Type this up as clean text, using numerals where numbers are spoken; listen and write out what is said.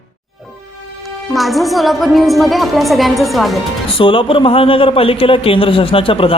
माझं सोलापूर न्यूजमध्ये आपल्या सगळ्यांचं स्वागत. सोलापूर महानगरपालिकेला केंद्र शासनाच्या प्रधान.